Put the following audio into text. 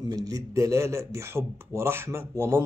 للدلالة بحب ورحمة ومنطق.